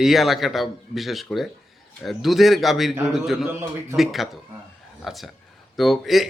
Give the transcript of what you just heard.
এই এলাকাটা বিশেষ করে দুধের গাভীর গরুর জন্য বিখ্যাত। আচ্ছা, তো।